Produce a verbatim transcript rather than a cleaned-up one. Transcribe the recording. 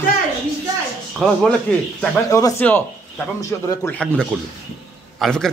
خلاص بقول لك إيه، تعبان هو بس يا تعبان مش يقدر ياكل الحجم ده كله على فكرة.